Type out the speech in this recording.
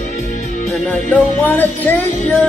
And I don't wanna change your